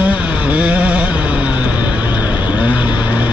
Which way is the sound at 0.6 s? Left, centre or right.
Centre.